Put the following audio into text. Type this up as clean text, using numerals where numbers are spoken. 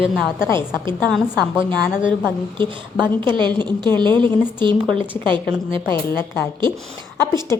ഒന്നാവാത്ത rice. അപ്പോൾ ഇതാണ് സംഭവം. ഞാനതൊരു ഭംഗിക്കല്ല, എനിക്ക് ഇലയിൽ ഇങ്ങനെ സ്റ്റീം കൊള്ളിച്ച് കഴിക്കണം തോന്നിയപ്പോൾ ഇലയൊക്കെ ആക്കി. അപ്പോൾ ഇഷ്ടം.